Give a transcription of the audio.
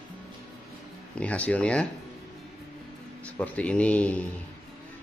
Ini hasilnya seperti ini.